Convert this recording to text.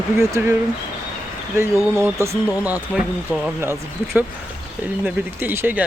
Götürüyorum ve yolun ortasında onu atmayı unutmamam lazım. Bu çöp benimle birlikte işe gel.